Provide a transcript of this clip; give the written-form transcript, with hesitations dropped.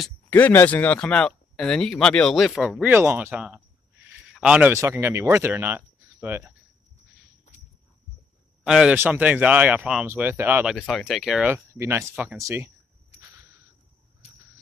Good medicine's gonna come out, and then you might be able to live for a real long time. I don't know if it's fucking gonna be worth it or not, but I know there's some things that I got problems with that I would like to fucking take care of. It'd be nice to fucking see.